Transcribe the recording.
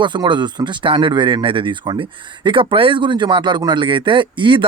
కోసం కూడా చూస్తుంటే స్టాండర్డ్ వేరియంట్ అయితే తీసుకోండి. ఇక ప్రైస్ గురించి మాట్లాడుకున్నట్లయితే ఈ